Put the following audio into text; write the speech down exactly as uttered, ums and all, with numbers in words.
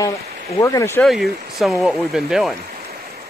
And we're gonna show you some of what we've been doing.